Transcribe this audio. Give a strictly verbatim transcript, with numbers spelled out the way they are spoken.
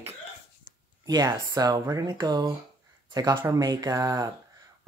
Yeah, so we're gonna go take off our makeup.